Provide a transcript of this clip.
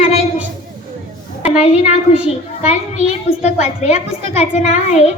हरे कृष्ण. माझे नाव खुशी. काल मी हे पुस्तक वाचले. या पुस्तकाचं नाव आहे.